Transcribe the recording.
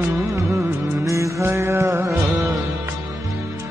ख्याल।